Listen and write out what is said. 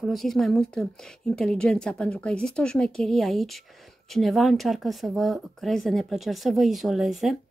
Folosiți mai mult inteligența, pentru că există o șmecherie aici, cineva încearcă să vă creeze neplăceri, să vă izoleze.